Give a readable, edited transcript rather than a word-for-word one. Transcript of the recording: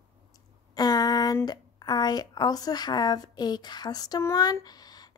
And I also have a custom one.